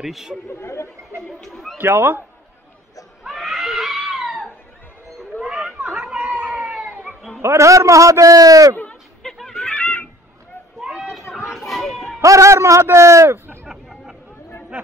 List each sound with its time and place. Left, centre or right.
0.0 s speech: centre
0.5 s speech: left
1.4 s speech: centre
1.8 s speech: right
3.3 s cat: centre
5.4 s a sound: centre
7.4 s a man's voice: right
9.2 s a sound: centre
10.8 s a sound: centre
11.5 s children playing: centre
12.2 s a man's voice: right
13.7 s chatter: centre